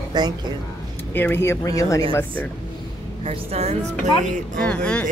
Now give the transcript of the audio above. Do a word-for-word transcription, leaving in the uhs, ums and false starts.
Thank you. Eric, here, bring your honey mustard. Her son's plate over